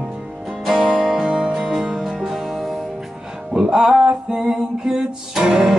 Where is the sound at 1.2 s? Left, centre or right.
Right.